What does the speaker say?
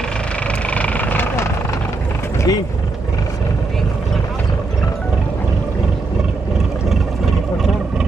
Game.